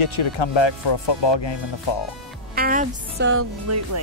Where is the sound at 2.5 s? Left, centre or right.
Centre; by 4.0 s right.